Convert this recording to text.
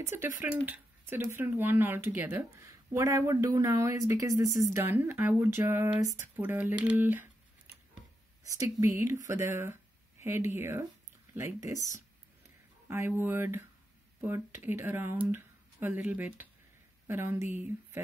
It's a different one altogether. What I would do now is, because this is done, I would just put a little stick bead for the head here, like this. I would put it around a little bit around the